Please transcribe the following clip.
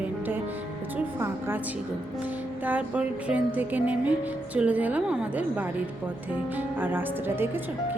ট্রেনটা প্রচুর ফাঁকা ছিল। তারপরে ট্রেন থেকে নেমে চলে গেলাম আমাদের বাড়ির পথে। আর রাস্তাটা দেখেছো কি?